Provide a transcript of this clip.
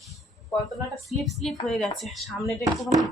কন্তনাটা slip slip হয়ে গেছে, সামনেটা একটুখানি।